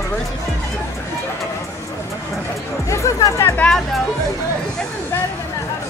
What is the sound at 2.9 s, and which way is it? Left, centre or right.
Speech, left.